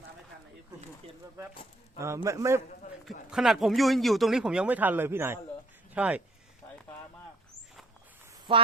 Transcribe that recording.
มาไม่ทันนะ FC เขียนแวบ ไม่ขนาดผมอยู่ตรงนี้ผมยังไม่ทันเลยพี่นาย ๆเหรอ ใช่ สายฟ้ามาก